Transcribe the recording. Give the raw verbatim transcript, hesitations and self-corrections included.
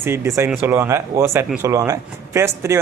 Design சொல்லுவாங்க, ஓசேட்னு சொல்லுவாங்க. Phase three.